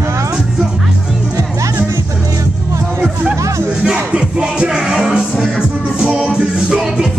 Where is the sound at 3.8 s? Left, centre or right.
Right.